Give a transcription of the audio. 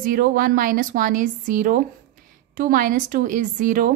0, 1 minus 1 is 0, 2 minus 2 is 0.